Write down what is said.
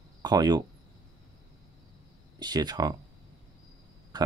靠右，斜长。看。